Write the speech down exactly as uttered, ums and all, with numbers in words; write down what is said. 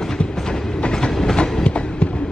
(no speech)